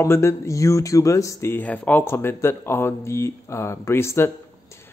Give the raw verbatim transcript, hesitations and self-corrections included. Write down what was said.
Prominent YouTubers, they have all commented on the uh, bracelet.